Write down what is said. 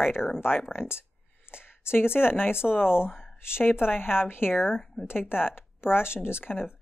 Brighter and vibrant. So you can see that nice little shape that I have here. I'm going to take that brush and just kind of